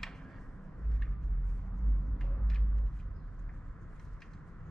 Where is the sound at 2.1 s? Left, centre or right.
Centre.